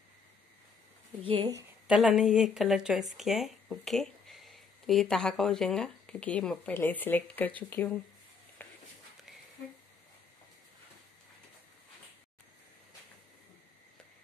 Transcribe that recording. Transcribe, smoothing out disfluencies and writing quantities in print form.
ये तला ने ये कलर चॉइस किया है। ओके, तो ये ताहा का हो जाएगा क्योंकि ये मैं पहले ही सिलेक्ट कर चुकी हूँ।